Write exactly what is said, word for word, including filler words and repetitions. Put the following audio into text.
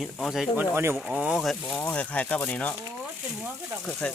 อ๋อใส่อ๋อเนี่ยอ๋ออ๋อคล้ายๆกับอันนี้เนาะ โอ้เป็นหัวคือดอก คล้าย